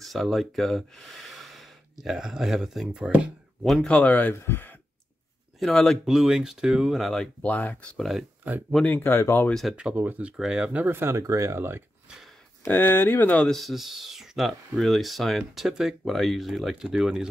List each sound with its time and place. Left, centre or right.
0.0 s speech: centre
3.8 s speech: centre
5.6 s speech: centre
6.0 s speech: centre
7.4 s speech: left
8.0 s speech: centre
8.5 s speech: right
8.8 s speech: left
9.5 s speech: centre
9.8 s speech: centre
10.3 s speech: centre
10.9 s speech: right
12.6 s speech: left
13.5 s speech: centre